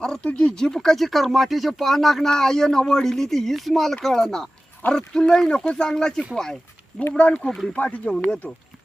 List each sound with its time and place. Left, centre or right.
0.0 s speech: centre
0.5 s speech: centre
7.2 s speech: left